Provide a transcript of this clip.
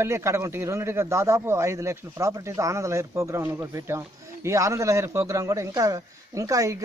కడగుంట ఈ రెండింటికి దాదాపు 5 లక్షల ప్రాపర్టీతో ఆనందలహరి ప్రోగ్రామ్ కూడా పెట్టాం. ఈ ఆనందలహరి ప్రోగ్రాం కూడా ఇంకా ఇంకా.